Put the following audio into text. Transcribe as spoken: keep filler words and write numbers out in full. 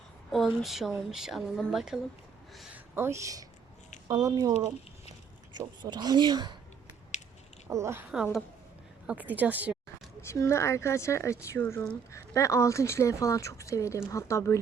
Olmuş olmuş. Alalım bakalım. Ay, alamıyorum. Çok zor alıyor. Allah, aldım. Atlayacağız şimdi. Şimdi arkadaşlar açıyorum. Ben altın çileği falan çok severim. Hatta böyle.